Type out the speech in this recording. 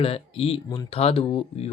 ಈ ಮುಂತಾದವು.